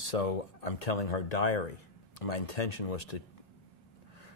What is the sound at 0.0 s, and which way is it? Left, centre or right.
Speech, left.